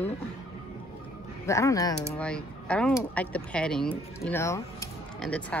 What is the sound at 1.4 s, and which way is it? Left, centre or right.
Speech, centre.